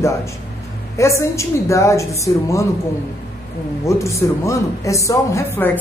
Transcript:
Essa intimidade do ser humano com outro ser humano é só um reflexo.